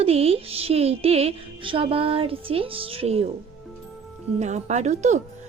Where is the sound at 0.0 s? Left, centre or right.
Right.